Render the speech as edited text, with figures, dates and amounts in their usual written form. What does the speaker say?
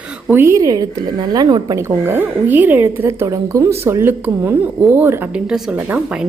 உயிர் எழுத்தில் நல்லா நோட் பண்ணிக்கோங்க. உயிர் எழுத்தில் தொடங்கும் சொல்லுக்கு முன் ஓர் அப்படின்ற சொல்லை தான்.